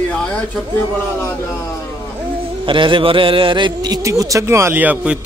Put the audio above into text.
आया सबसे बड़ा राजा। अरे अरे अरे अरे अरे, इतनी गुस्सा क्यों आ लिया आपको?